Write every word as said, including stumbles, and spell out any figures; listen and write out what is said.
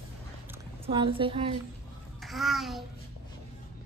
Smile and say hi. Hi.